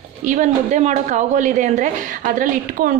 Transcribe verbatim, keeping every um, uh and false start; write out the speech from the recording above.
Even ಮುದ್ದೆ ಮಾಡೋ ಕಾವುಗೋಲಿದೆ ಅಂದರೆ ಅದರಲ್ಲಿ ಇಟ್ಕೊಂಡು.